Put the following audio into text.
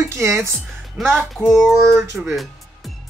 500 na cor, deixa eu ver.